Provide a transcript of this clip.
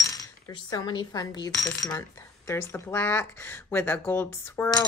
There's so many fun beads this month. There's the black with a gold swirl.